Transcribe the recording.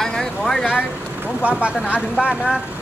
ไงขอให้ยายสมความปรารถนาถึงบ้านนะ